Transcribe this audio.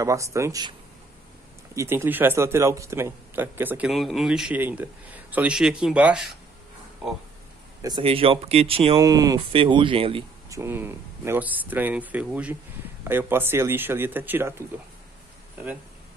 Bastante. E tem que lixar essa lateral aqui também, tá? Porque essa aqui eu não lixei ainda. Só lixei aqui embaixo, ó, nessa região, porque tinha um ferrugem ali. Tinha um negócio estranho, um ferrugem. Aí eu passei a lixa ali até tirar tudo, ó. Tá vendo?